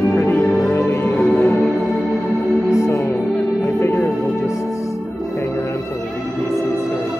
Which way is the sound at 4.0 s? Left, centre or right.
Left.